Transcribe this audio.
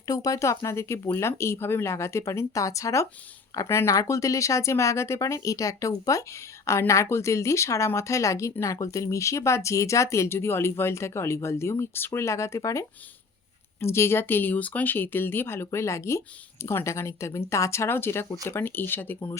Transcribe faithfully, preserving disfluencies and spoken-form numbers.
একটা উপায় তো আপনাদেরকে বললাম, এইভাবে লাগাতে পারেন। তাছাড়াও আপনারা নারকোল তেলের সাহায্যে লাগাতে পারেন, এটা একটা উপায়। আর নারকোল তেল দিয়ে সারা মাথায় লাগিয়ে, নারকোল তেল মিশিয়ে বা যে যা তেল, যদি অলিভ অয়েল থাকে অলিভ অয়েল দিয়েও মিক্স করে লাগাতে পারেন। যে যা তেল ইউজ করেন সেই তেল দিয়ে ভালো করে লাগিয়ে ঘন্টাখানেক থাকবেন। তাছাড়াও যেটা করতে পারেন, এর সাথে কোনো